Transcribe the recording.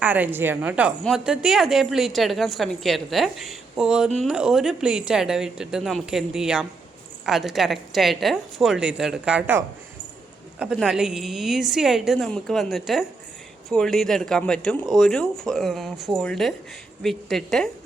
Arrange ചെയ്യണം കേട്ടോ. മൊത്തത്തിൽ അതേ പ്ലീറ്റ് എടുക്കാൻ ശ്രമിക്കരുത്. ഒരു പ്ലീറ്റ് ഇടവിട്ടിട്ട് നമുക്ക് എന്ത് ചെയ്യാം, അത് കറക്റ്റായിട്ട് ഫോൾഡ് ചെയ്തെടുക്കാം കേട്ടോ. അപ്പം നല്ല ഈസി ആയിട്ട് നമുക്ക് വന്നിട്ട് ഫോൾഡ് ചെയ്തെടുക്കാൻ പറ്റും. ഒരു ഫോൾഡ് വിട്ടിട്ട്.